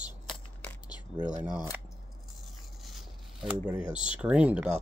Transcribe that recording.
It's really not. Everybody has screamed about